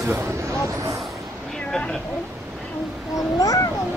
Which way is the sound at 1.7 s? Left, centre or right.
Centre.